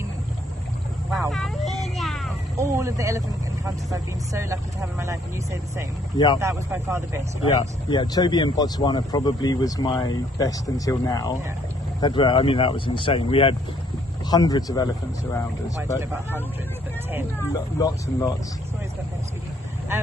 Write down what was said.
Wow. Of all of the elephant encounters I've been so lucky to have in my life, and you say the same. Yeah. That was by far the best, right? Yeah. Chobe in Botswana probably was my best until now. Yeah. I mean, that was insane. We had hundreds of elephants around us. Well, I don't know about hundreds, but 10. Lots and lots. Sorry, it's got speaking.